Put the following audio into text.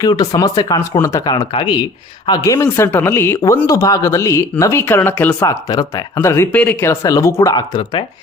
ಸಮಸ್ಯೆ ಕಾಣಿಸ್ಕೊಂಡಂತ ಕಾರಣಕ್ಕಾಗಿ ಆ ಗೇಮಿಂಗ್ ಸೆಂಟರ್ನಲ್ಲಿ ಒಂದು ಭಾಗದಲ್ಲಿ ನವೀಕರಣ ಕೆಲಸ ಆಗ್ತಾ ಇರುತ್ತೆ. ಅಂದ್ರೆ ರಿಪೇರಿ ಕೆಲಸ ಎಲ್ಲವೂ ಕೂಡ ಆಗ್ತಿರುತ್ತೆ.